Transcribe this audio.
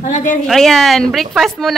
Ayan, breakfast muna.